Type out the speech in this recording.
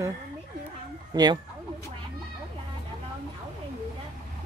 Nhiêu?